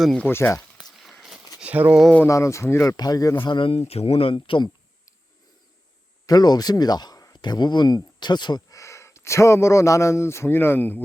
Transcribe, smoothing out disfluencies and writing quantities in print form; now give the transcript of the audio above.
곳에 새로 나는 송이를 발견하는 경우는 좀 별로 없습니다. 대부분 처음으로 나는 송이는.